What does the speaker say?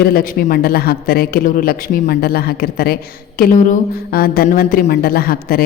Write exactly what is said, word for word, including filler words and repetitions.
ಲಕ್ಷ್ಮಿ ಮಂಡಲ ಹಾಕ್ತಾರೆ, ಕೆಲವರು ಲಕ್ಷ್ಮಿ ಮಂಡಲ ಹಾಕಿರ್ತಾರೆ, ಕೆಲವರು ಧನ್ವಂತ್ರಿ ಮಂಡಲ ಹಾಕ್ತಾರೆ.